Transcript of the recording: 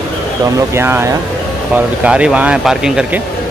तो हम लोग यहाँ आया और गाड़ी वहाँ है पार्किंग करके।